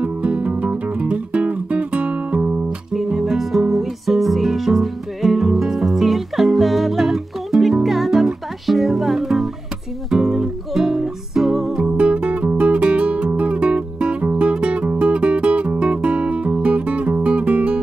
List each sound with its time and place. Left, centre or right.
0.0 s music: right
2.9 s music: centre; by 17.7 s right